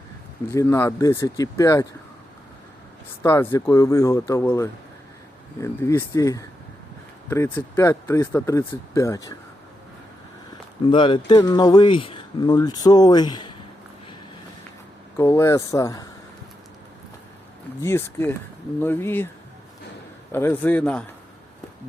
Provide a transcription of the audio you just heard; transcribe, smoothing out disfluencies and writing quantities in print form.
Длина 10,5. Сталь, з якою виготовили, 235 335. Далі тен новий, нульцовий, колеса, диски нові, резина.